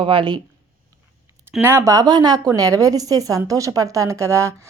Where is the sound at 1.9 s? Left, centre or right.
Right.